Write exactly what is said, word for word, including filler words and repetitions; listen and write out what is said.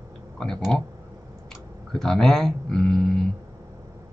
꺼내고 그 다음에 음.